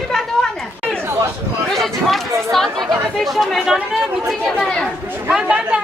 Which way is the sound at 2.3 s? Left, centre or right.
Right.